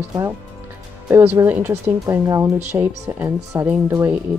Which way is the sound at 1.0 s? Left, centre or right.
Right.